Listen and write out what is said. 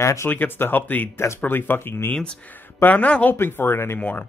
Actually gets the help that he desperately fucking needs, but I'm not hoping for it anymore.